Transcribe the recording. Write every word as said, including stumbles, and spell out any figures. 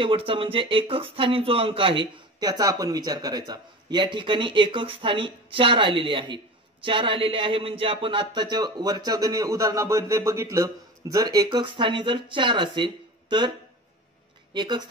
शेवटचा म्हणजे एकक स्थानी जो अंक आहे त्याचा आपण विचार करायचा. या ठिकाणी एकक स्थानी चार आलेले आहे. चार आलेले आहे म्हणजे आपण आत्ताच्या वरच्या गणित उदाहरणामध्ये बघितलं, जर एकक स्थानी जर चार असेल तर एकक.